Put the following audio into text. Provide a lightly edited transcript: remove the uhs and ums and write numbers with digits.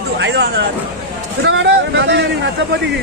500. నచ్చపోతే.